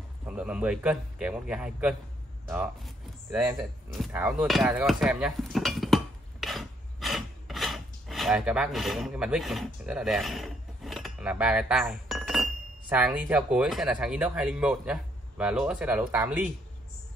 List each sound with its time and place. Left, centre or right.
0.2 s speech: centre
4.2 s a sound: centre
12.9 s speech: centre